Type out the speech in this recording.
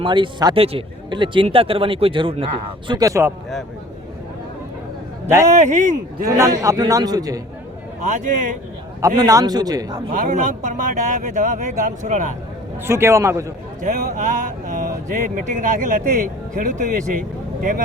તમારી સાથે છે, એટલે ચિંતા કરવાની કોઈ જરૂર નથી. શું કહેશો આપ? જય હિન્દ. શું નામ આપનું? નામ શું છે? આજે આપનું નામ શું છે? મારું નામ પરમાર ડાયાભાઈ ધવાભાઈ, ગામ સુરાણા. શું કહેવા માંગો છો? જે આ જે મિટિંગ રાખેલ હતી ખેડૂતો વિશે, તેમાં.